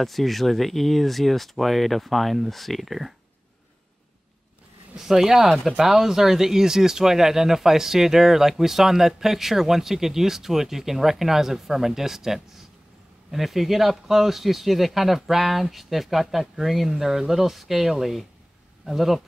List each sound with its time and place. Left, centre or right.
0.0 s speech: centre
4.9 s speech: centre